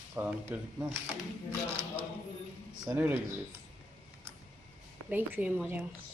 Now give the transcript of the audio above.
Karanlık gözükmez. Sen öyle görüyorsun. Ben köyüm acaba.